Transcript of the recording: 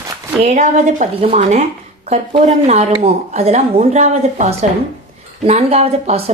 ஏழாவது பதிகமான கற்பூரம் நாருமோ, அதில் மூன்றாவது பாசுரம் நான்காவது பாசுரம்.